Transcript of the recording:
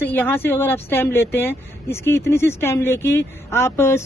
यहाँ से अगर आप स्टेम लेते हैं, इसकी इतनी सी स्टेम लेके आप